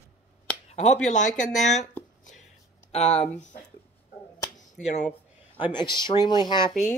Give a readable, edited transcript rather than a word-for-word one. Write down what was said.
I hope you're liking that. You know, I'm extremely happy.